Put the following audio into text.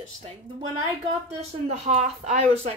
This thing. When I got this in the Hoth, I was like,